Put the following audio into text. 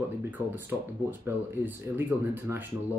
What they would call the Stop the Boats Bill is illegal in international law.